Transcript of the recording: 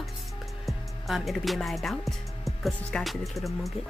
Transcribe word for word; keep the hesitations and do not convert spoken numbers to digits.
Um, it'll be in my about. Go subscribe to this little moment.